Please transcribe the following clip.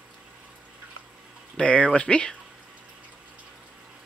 Bear with me.